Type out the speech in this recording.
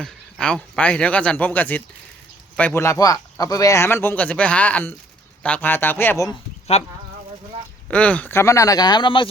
เอาไป เดี๋ยวกันสั่นผมก็สิไปพุ้นละพ่อ เอาไปแวะหามัน ผมก็สิไปหาอันตากผ้าตากแพรผมครับ เอาไว้พุ้นละ เออ คันมันนั่นน่ะก็หามันมา